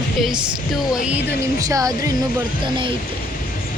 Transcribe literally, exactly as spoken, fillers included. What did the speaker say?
ಎಷ್ಟು ಐದು ನಿಮಿಷ ಆದರೂ ಇನ್ನೂ ಬರ್ತಾನೆ ಐತೆ.